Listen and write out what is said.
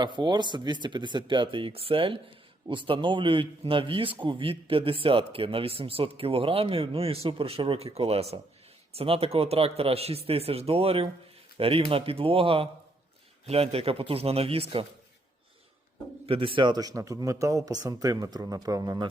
Force 255 XL установлюють навіску від 50-ки на 800 кг, ну і супер широкі колеса. Ціна такого трактора 6 тисяч доларів, рівна підлога. Гляньте, яка потужна навіска. 50-очна, тут метал по сантиметру, напевно, на